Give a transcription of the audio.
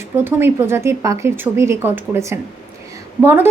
প্রথম এই প্রজাতির পাখির ছবি রেকর্ড করেছেন। বন।